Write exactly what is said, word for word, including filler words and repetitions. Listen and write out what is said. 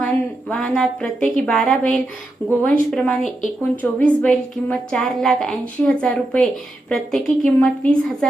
वाहन वाहनात प्रत्येकी बारा बैल, गोवंशप्रमाणे एकूण चोवीस बैल, किंमत चार लाख ऐंशी हजार रुपये, प्रत्येकी किंमत वीस हजार.